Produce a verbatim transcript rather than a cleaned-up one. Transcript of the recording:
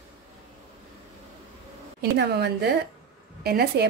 இனி நம்ம வந்து என்ன செய்ய